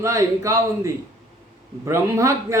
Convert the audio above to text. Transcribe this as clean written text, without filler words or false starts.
ఇంకా ఉంది. బ్రహ్మజ్ఞానం.